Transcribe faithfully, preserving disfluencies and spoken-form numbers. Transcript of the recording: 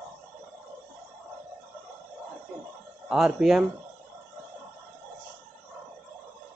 R P M.